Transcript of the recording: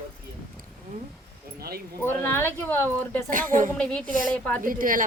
ஒரு நாளைக்கு ஒரு டசன் தான் கோர்க்க முடியும். வீட்டு வேலையை பார்த்துட்டு. வீட்டு வேலை.